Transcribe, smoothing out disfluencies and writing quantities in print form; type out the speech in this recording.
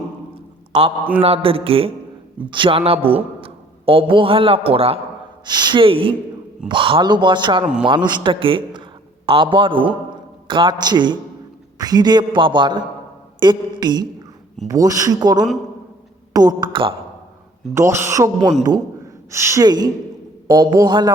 আপনাদেরকে জানাবো অবহেলা করা সেই ভালোবাসার মানুষটাকে আবারও কাছে ফিরে পাবার একটি বশীকরণ টোটকা। দর্শক বন্ধু, সেই অবহেলা।